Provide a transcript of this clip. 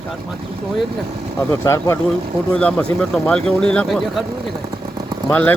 4-5 ફૂટ તો હોય જ ને. આ તો 4-5 ફૂટ હોય તો આમાં સિમેન્ટનો માલ કેવું નહીં નાખવો? દેખાતું નથી કાંઈ. માલ.